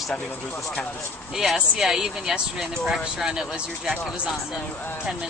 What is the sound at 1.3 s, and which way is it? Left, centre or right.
Speech, centre.